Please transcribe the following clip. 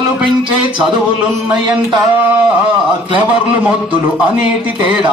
పెంచే చదువులున్నాయంట, క్లెవర్లు మొద్దులు అనేటి తేడా.